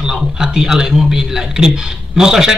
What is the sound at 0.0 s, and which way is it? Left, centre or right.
A man's voice, centre.